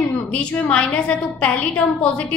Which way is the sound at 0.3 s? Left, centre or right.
Centre.